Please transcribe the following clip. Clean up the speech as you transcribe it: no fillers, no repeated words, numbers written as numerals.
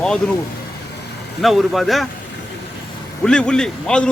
மாதனூர். என்ன ஊர் பாது? உள்ளி உள்ளி. மாதனூர்.